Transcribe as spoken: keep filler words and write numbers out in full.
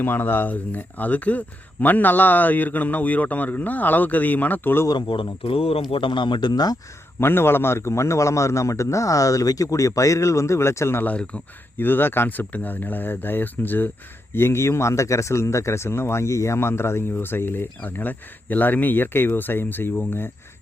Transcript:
அதிகமானதாகுங்க. அதுக்கு மண் நல்லா இருக்கணும்னா, உயிரோட்டமாக இருக்கணும்னா அளவுக்கு அதிகமான தொழு உரம் போடணும். தொழு உரம் போட்டோம்னா மட்டும்தான் மண் வளமாக இருக்கும். மண் வளமாக இருந்தால் மட்டும்தான் அதில் வைக்கக்கூடிய பயிர்கள் வந்து விளைச்சல் நல்லா இருக்கும். இதுதான் கான்செப்ட்டுங்க. அதனால் தயவு செஞ்சு எங்கேயும் அந்த கரைசல் இந்த கரைசல்னு வாங்கி ஏமாந்துடாதீங்க விவசாயிகளே. அதனால் எல்லாருமே இயற்கை விவசாயம் செய்வோங்க.